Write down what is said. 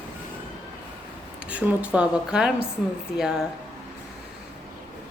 Şu mutfağa bakar mısınız ya?